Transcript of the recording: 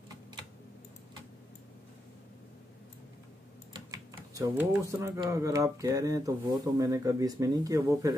अच्छा, वो उस तरह का अगर आप कह रहे हैं तो वो तो मैंने कभी इसमें नहीं किया। वो फिर।